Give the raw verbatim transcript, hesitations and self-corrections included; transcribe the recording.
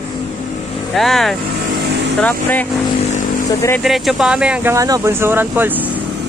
Yan. Sarap pre. So dire-diretso pa kami hanggang ano, Bunsuran Falls.